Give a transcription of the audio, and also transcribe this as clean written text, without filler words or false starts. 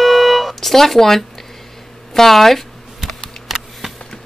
It's the left one. 5.